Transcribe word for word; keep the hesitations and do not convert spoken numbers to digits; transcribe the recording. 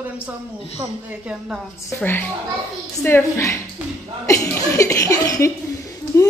Them some move. Come, they can dance. Fry. Stir fry.